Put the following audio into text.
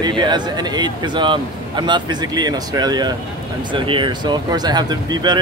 Maybe as an 8 because I'm not physically in Australia. I'm still here. So of course I have to be better.